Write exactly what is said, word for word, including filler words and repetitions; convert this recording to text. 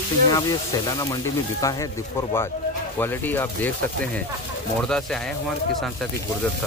यहाँ ये सैलाना मंडी में बिका है दिफोर बाद। क्वालिटी आप देख सकते हैं। मोरदा से आए हमारे किसान साथी गुर्जर साहब।